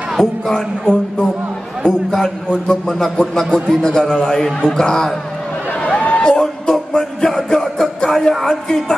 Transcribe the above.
Bukan untuk menakut-nakuti negara lain, bukan. Untuk menjaga kekayaan kita.